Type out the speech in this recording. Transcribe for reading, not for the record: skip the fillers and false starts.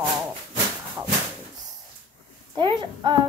All the colors. There's a